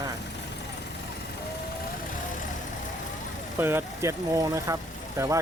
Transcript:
เปิด7 โมงนะครับ แต่ว่า